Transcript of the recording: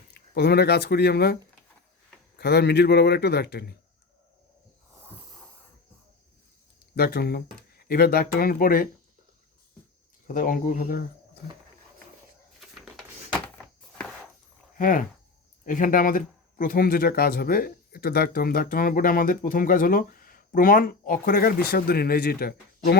প্রথমে একটা কাজ করি, আমরা খাতার মিডিল বরাবর একটা দাগ টানি, দাগ টানলাম। এবার দাগ টানার পরে খাতা, অঙ্ক খাতা, হ্যাঁ, এখানটা আমাদের প্রথম যেটা কাজ হবে, একটা দাগ টান। দাগ টানার পরে আমাদের প্রথম কাজ হলো প্রমাণ অক্ষরেখার ব্যাসার্ধ নির্ণয়, যেটা প্রমাণ।